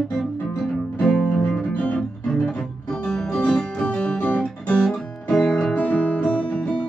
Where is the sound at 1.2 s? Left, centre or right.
Left.